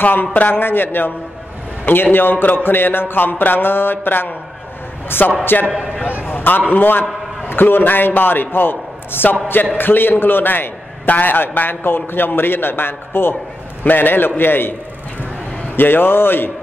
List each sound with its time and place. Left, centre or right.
0.0 s a man's voice: left
5.4 s a man's voice: left